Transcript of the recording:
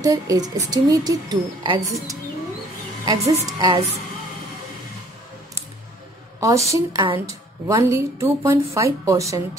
Is estimated to exist as ocean and only 2.5%